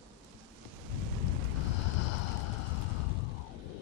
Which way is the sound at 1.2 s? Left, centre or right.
Left.